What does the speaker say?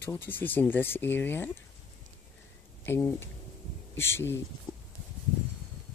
Tortoise is in this area, and she